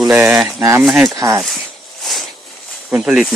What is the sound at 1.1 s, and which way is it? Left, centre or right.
Speech, right.